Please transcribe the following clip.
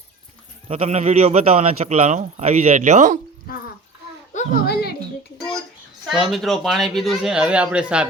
તો તમને વિડીયો બતાવવાના ચકલાનો આવી જાય એટલે હો. હા, ઓલરેડી બેઠી. તો મિત્રો, પાણી પીધું છે, હવે આપણે ચા.